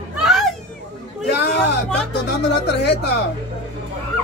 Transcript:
¡Ay! Ya, está dando la tarjeta.